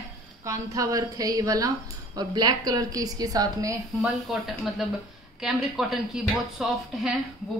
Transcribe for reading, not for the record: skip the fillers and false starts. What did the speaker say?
Kantha work है ये वाला, और ब्लैक कलर की इसके साथ में मल कॉटन, मतलब कैमरिक कॉटन की बहुत सॉफ्ट है वो।